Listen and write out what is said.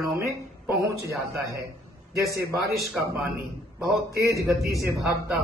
में पहुंच जाता है। जैसे बारिश का पानी बहुत तेज गति से भागता।